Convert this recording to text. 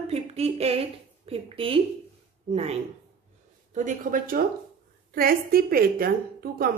58, 59. तो देखो बच्चों, trace the pattern to.